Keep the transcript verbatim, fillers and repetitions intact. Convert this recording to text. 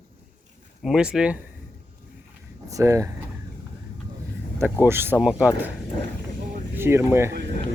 Мислі. Це також самокат фірми.